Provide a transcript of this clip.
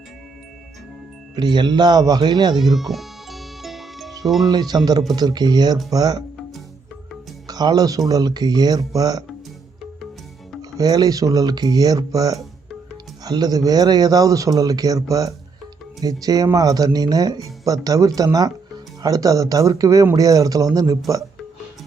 இப்படி எல்லா வகையிலையும் அது இருக்கும். சூழ்நிலை சந்தர்ப்பத்திற்கு ஏற்ப, கால சூழலுக்கு ஏற்ப, வேலை சூழலுக்கு ஏற்ப, அல்லது வேறு ஏதாவது சூழலுக்கு ஏற்ப நிச்சயமாக அதை நீ இப்போ தவிர்த்தன்னா அடுத்து அதை தவிர்க்கவே முடியாத இடத்துல வந்து நிற்ப.